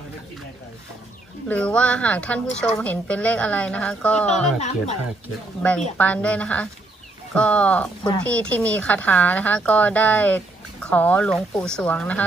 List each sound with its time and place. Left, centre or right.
1.5 s speech: centre
4.6 s speech: centre
5.6 s speech: centre